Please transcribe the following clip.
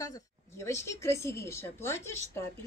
Девочки, красивейшее платье, штапель.